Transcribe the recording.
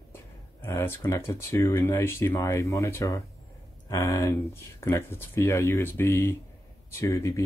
It's connected to an HDMI monitor and connected via USB to the